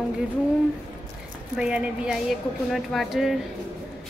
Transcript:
Room. भैया ने दिया ये कोकोनट वाटर।